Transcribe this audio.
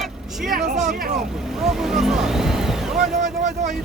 Ще, Назад пробуй, пробуй назад. Давай, давай, давай, давай.